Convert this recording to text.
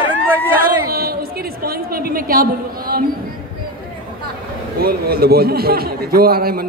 So, उसके response में अभी मैं क्या बोलूँ? बोल बोल दो, बोल दो, कोई दिक्कत नहीं। जो आ रहा है मन।